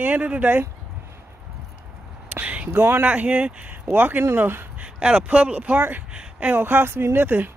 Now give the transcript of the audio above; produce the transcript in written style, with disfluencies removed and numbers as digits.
End of the day, going out here, walking at a public park ain't gonna cost me nothing.